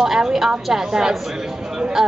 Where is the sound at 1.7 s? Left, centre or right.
Centre.